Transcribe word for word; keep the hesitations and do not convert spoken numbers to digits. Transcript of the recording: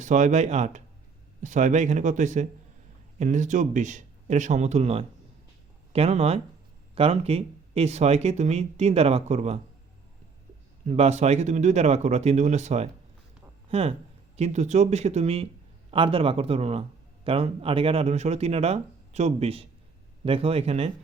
ছয় বাই আট, ছয় বাই এখানে কত হয়েছে? এখানে হচ্ছে চব্বিশ। এটা সমতুল নয়। কেন নয়? কারণ কি, এই ছয়কে তুমি তিন দ্বারা ভাগ করবা বা ছয়কে তুমি দুই দ্বারা ভাগ করবা, তিন দুগুণে ছয়। হ্যাঁ, কিন্তু চব্বিশকে তুমি আট দ্বারা ভাগ করতে পারো না, কারণ আট এগারো আট দুগুণে ষোলো, তিন আটা চব্বিশ। দেখো এখানে।